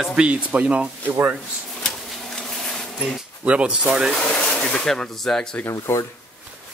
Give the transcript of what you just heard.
Beats, but you know, it works. We're about to start it. Give the camera to Zach so he can record.